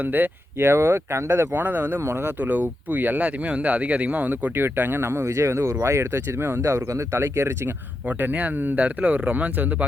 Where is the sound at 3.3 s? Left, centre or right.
Right.